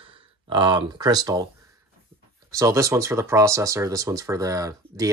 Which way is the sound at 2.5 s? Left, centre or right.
Centre.